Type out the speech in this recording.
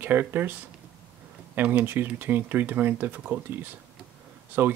Characters, and we can choose between three different difficulties. So we